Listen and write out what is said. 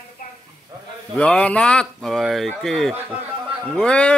Leonard, wah iki. Weh.